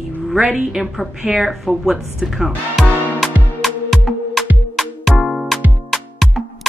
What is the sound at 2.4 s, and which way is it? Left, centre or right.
Music, centre.